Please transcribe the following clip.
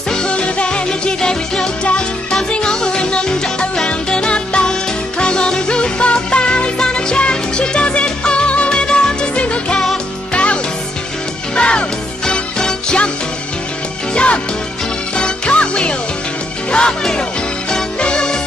So full of energy, there is no doubt. Bouncing over and under, around and about. Climb on a roof or balance on a chair. She does it all without a single care. Bounce, bounce, jump, jump, cartwheel, cartwheel. Little